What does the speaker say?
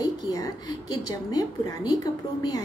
किया कि जब मैं पुराने कपड़ों में।